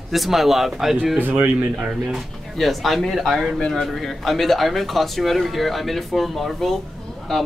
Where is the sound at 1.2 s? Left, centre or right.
Right.